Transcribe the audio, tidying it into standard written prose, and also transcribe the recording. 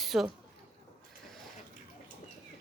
Su.